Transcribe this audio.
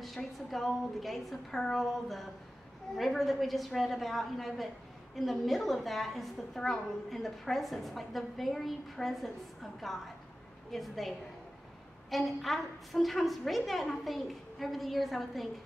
Streets of gold, the gates of pearl, the river that we just read about, but in the middle of that is the throne and the presence, like the very presence of God is there. And I sometimes read that and I think, over the years I would think,